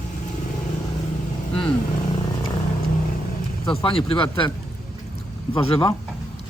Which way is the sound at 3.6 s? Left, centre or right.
Left.